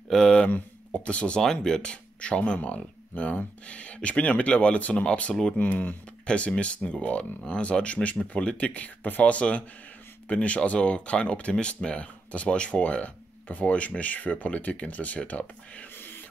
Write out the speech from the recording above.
Ob das so sein wird, schauen wir mal. Ja. Ich bin ja mittlerweile zu einem absoluten Pessimisten geworden. Ja. Seit ich mich mit Politik befasse, bin ich also kein Optimist mehr. Das war ich vorher, bevor ich mich für Politik interessiert habe.